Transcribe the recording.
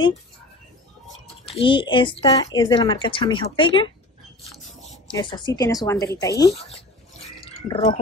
Y esta es de la marca Tommy Hilfiger. Es así, tiene su banderita ahí. Rojo.